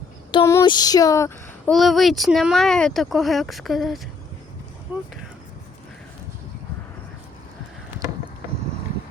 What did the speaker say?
Тому що у левиць немає такого, як сказати. От.